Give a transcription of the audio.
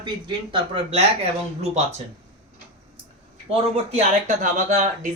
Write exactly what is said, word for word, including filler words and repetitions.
Pitch green, তারপরে black এবং blue পাচ্ছেন। পরবর্তী আরেকটা ধামাকা।